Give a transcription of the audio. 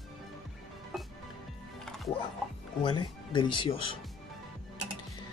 Wow, huele delicioso.